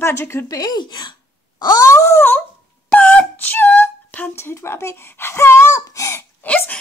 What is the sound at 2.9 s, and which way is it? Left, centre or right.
Wail, centre.